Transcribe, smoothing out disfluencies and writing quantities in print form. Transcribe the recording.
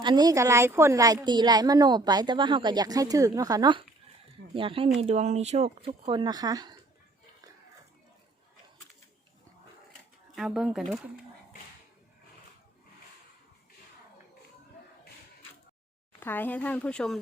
อันนี้ก็หลายคนหลายตีหลายมโนไป แต่ว่าเราก็อยากให้ถึกเนาะค่ะเนาะ อยากให้มีดวงมีโชคทุกคนนะคะ เอาเบิ้งกันดู ถ่ายให้ท่านผู้ชม